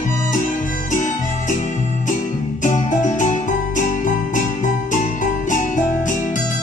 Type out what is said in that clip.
(no speech)